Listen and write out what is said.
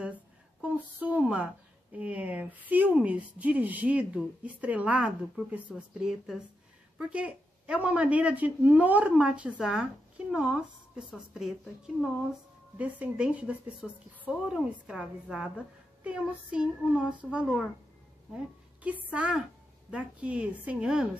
Consuma filmes dirigido, estrelado por pessoas pretas, porque é uma maneira de normatizar que nós, pessoas pretas, que nós, descendentes das pessoas que foram escravizadas, temos sim o nosso valor, né? Quiçá daqui 100 anos,